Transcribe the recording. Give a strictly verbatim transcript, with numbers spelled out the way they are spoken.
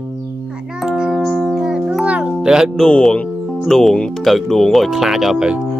ដួង ដួងដួងកៅដួងអូយខ្លាចអត់បើ។